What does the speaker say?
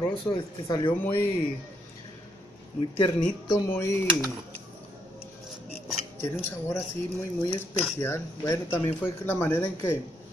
Salió muy, muy tiernito, muy... Tiene un sabor así muy, muy especial. Bueno, también fue la manera en que